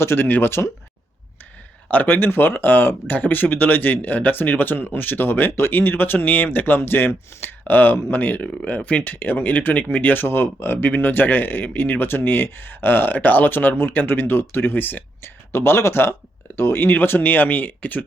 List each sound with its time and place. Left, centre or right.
0.2 s speech: left
1.9 s speech: left
15.2 s speech: left